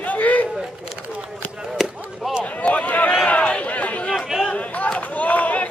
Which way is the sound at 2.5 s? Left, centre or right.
Left.